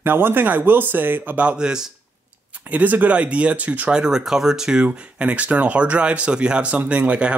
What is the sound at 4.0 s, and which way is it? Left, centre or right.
Speech, centre.